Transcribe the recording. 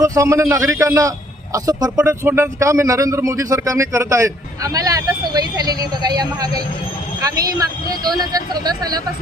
सर्वसामान्य नागरिकांना असं फरफटत सोडण्याचं काम हे नरेंद्र मोदी सरकारने करत आहे. आम्हाला आता सवय झालेली आहे बघा या महागाईची. आम्ही मागच्या 2014 सालापासून.